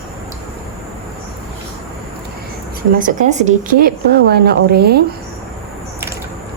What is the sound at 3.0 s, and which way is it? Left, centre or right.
Speech, right.